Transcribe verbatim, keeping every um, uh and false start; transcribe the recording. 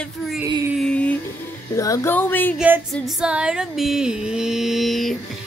Free. The Gobi gets inside of me.